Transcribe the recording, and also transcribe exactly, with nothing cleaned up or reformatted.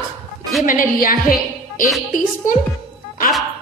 ये मैंने लिया है एक टीस्पून। आप।